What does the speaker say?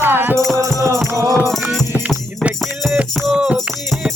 পাগল হবি। দেখিলে ছবি।